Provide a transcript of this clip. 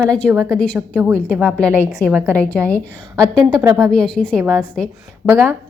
मला जेव्हा कधी शक्य होईल तेव्हा आपल्याला एक सेवा करायची आहे. अत्यंत प्रभावी अशी सेवा असते. बघा.